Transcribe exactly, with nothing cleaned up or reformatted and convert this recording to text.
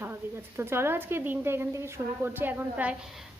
স্বাভাবিক আছে। তো চলো আজকে দিনটা এখান থেকে শুরু করছি। এখন প্রায়